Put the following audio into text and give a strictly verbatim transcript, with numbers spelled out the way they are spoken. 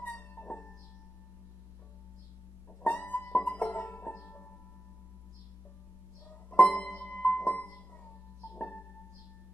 (no speech)